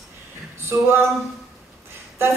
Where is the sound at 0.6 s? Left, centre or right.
Right.